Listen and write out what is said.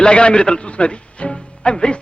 ఇలాగైనా మీరు ఇతను చూసినది? I'm very.